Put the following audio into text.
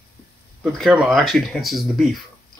But the caramel actually enhances the beef.